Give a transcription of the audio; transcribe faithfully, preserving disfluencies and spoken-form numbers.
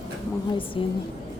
Магазин.